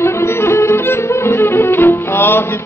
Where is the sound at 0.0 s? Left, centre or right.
Left.